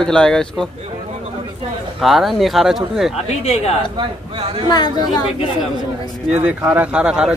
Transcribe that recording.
खिलाएगा इसको? खा रहा नहीं खा रहा छोटू है? अभी देगा। ये देख खा रहा खा रहा खा रहा।